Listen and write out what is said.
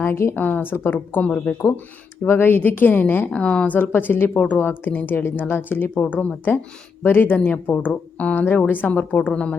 ಚೆನ್ನಾಗಿ ಸ್ವಲ್ಪ ರುಬ್ಕೊಂಬರಬೇಕು. ಇವಾಗ ಇದಕ್ಕೇನೆ ಸ್ವಲ್ಪ ಚಿಲ್ಲಿ ಪೌಡ್ರು ಹಾಕ್ತೀನಿ ಅಂತ ಹೇಳಿದ್ನಲ್ಲ, ಚಿಲ್ಲಿ ಪೌಡ್ರು ಮತ್ತು ಬರೀ ಧನಿಯಾ ಪೌಡ್ರು, ಅಂದರೆ ಹುಳಿ ಸಾಂಬಾರು ಪೌಡ್ರು ನಮ್ಮ.